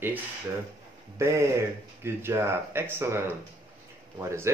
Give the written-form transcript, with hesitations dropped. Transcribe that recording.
It's the bear. Good job. Excellent. What is it?